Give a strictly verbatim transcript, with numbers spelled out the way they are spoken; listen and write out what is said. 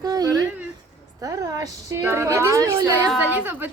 І Таращі. Привіт із міста Залізобетонного.